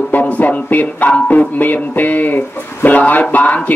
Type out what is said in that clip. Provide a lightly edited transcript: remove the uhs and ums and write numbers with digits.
បុណ្យសុនទានដាំពូជមានទេ ម្ល៉េះហើយបានជា។